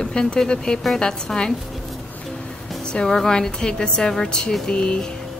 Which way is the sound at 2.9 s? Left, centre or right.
Centre.